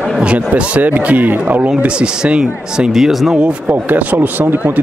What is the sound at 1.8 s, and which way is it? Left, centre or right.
Speech, right.